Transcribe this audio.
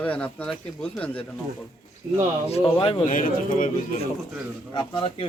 আপনারা কি বুঝবেন যে এটা নকল? সবাই বুঝবে। আপনারা কি?